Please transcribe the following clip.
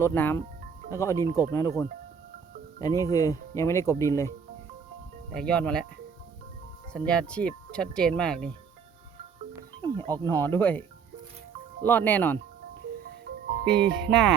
รดน้ำแล้วก็เอาดินกบนะทุกคน แต่นี่คือยังไม่ได้กบดินเลย แตกยอดมาแล้ว สัญญาณชีพชัดเจนมากนี่ ออกหน่อด้วย รอดแน่นอน ปีหน้า